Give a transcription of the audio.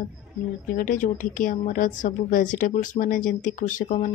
ଜାଗାଟେ, ଯୋଉଠିକି ଆମର ସବୁ ଭେଜିଟେବୁଲ୍ସ ମାନେ ଯେମିତି କୃଷକମାନେ।